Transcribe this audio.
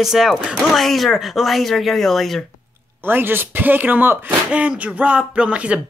This out. Laser, laser, give me a laser. Laser's picking him up and dropping him like he's a